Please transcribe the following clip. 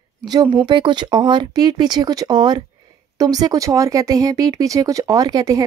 जो मुंह पे कुछ और, पीठ पीछे कुछ और, तुमसे कुछ और कहते हैं, पीठ पीछे कुछ और कहते हैं।